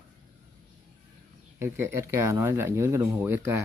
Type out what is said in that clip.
SK nói lại nhớ cái đồng hồ SK.